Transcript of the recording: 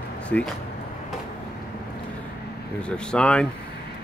See? There's our sign.